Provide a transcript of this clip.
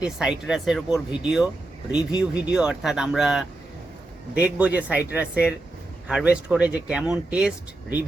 সাইট্রাসের উপর video, review video, অর্থাৎ আমরা দেখব যে সাইট্রাসের হারভেস্ট করে যে কেমন টেস্ট,